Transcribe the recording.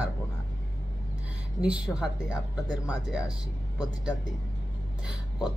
পারবো না। নিঃস্ব হাতে আপনাদের মাঝে আসি প্রতিটা দিন। কত।